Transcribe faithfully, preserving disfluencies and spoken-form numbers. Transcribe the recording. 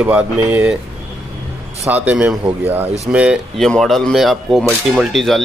बाद में ये सात एम एम हो गया। इसमें ये मॉडल में आपको मल्टी मल्टी जाली।